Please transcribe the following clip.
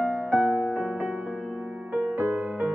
(no speech)